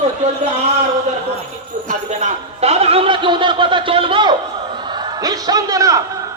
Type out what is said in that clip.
চলবে, আর ওদের কোনো কিছু থাকবে না। তাহলে আমরা কি ওদের কথা চলবো? নিঃসন্দেহে না।